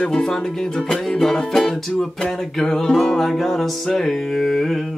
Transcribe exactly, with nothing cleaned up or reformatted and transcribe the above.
We'll find a game to play, but I fell into a panic, girl. All I gotta say is.